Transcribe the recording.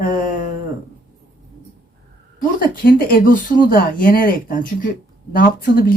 Burada kendi egosunu da yenerekten, çünkü ne yaptığını biliyor.